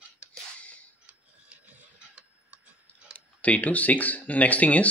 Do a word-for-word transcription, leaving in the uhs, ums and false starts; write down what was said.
three two six. Next thing is